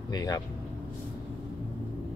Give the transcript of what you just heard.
นี่ครับ